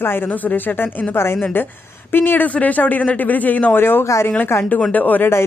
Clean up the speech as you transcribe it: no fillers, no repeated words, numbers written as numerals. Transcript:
ആയിരുന്നു സുരേഷ് ഏട്ടൻ എന്ന് പറയുന്നുണ്ട്. പിന്നീട് സുരേഷ് അവിടെ ഇരുന്നിട്ട് ഇവർ ചെയ്യുന്ന ഓരോ കാര്യങ്ങളും കണ്ടുകൊണ്ട് ഓരോ.